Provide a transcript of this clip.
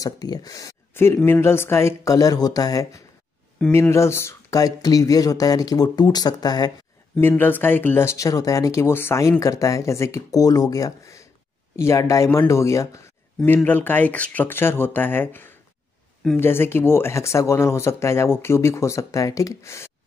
सकती है। फिर मिनरल्स का एक कलर होता है, मिनरल्स का एक क्लीवेज होता है यानी कि वो टूट सकता है। मिनरल्स का एक लस्चर होता है यानी कि वो साइन करता है, जैसे कि कोल हो गया या डायमंड हो गया। मिनरल का एक स्ट्रक्चर होता है, जैसे कि वो हेक्सागोनल हो सकता है या वो क्यूबिक हो सकता है, ठीक है।